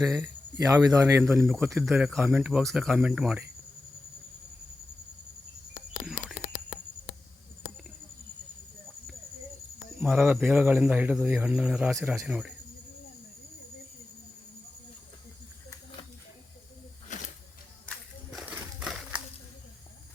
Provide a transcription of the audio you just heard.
ಯಾವ ವಿಧಾನ ಎಂದು ನಿಮಗೆ ಗೊತ್ತಿದ್ದರೆ ಕಾಮೆಂಟ್ ಬಾಕ್ಸಲ್ಲಿ ಕಾಮೆಂಟ್ ಮಾಡಿ. ನೋಡಿ, ಮರದ ಬೇರುಗಳಿಂದ ಹಿಡಿದು ಈ ಹಣ್ಣುಗಳ ರಾಶಿ ರಾಶಿ ನೋಡಿ.